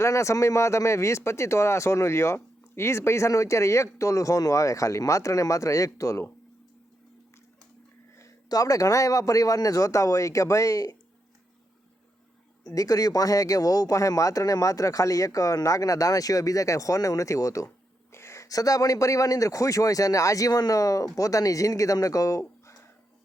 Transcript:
પહેલાંના સમયમાં તમે 20-25 તોલા સોનું લ્યો, એ જ પૈસાનું અત્યારે એક તોલું સોનું આવે, ખાલી માત્ર ને માત્ર એક તોલું. તો આપણે ઘણા એવા પરિવારને જોતા હોય કે ભાઈ, દીકરીઓ પાસે કે વહુ પાસે માત્ર ને માત્ર ખાલી એક નાકના દાણા સિવાય બીજા કાંઈ સોનું નથી હોતું. છતાં પણ એ પરિવારની અંદર ખુશ હોય છે અને આજીવન પોતાની જિંદગી તમને કહું.